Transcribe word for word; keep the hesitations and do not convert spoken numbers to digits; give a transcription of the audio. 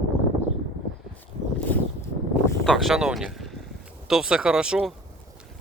Так, шановні, то все хорошо.